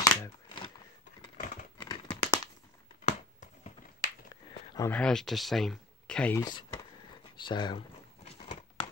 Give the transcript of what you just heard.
So has the same case. So.